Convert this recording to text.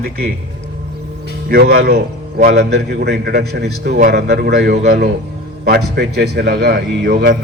మందికి యోగాలో వాళ్ళందరికీ కూడా ఇంట్రడక్షన్ ఇస్తూ వారందరూ కూడా యోగాలో పార్టిసిపేట్ చేసేలాగా ఈ యోగా.